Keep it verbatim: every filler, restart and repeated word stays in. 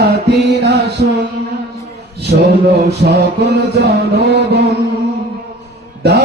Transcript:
তিন আসন, শোনো সকল জনগণ।